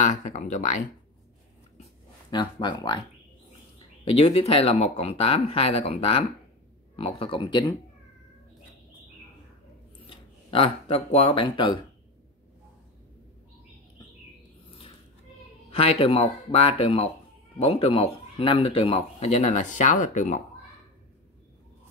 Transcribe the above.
Ta cộng cho 7. 3 cộng 7. Ở dưới tiếp theo là 1 cộng 8, 2 ta cộng 8, 1 ta cộng 9. Rồi, ta qua các bảng trừ. 2 trừ 1, 3 trừ 1, 4 trừ 1, 5 trừ 1, ở chỗ này là 6 trừ 1.